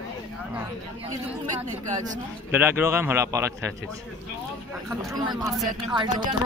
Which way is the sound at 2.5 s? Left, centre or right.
Centre.